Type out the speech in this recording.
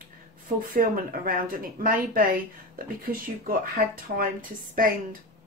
fulfillment around, and it may be that because you've had time to spend